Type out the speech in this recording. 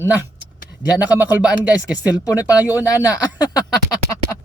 Na, diha na ka makulbaan, guys, kay cellphone na pangayoon ana.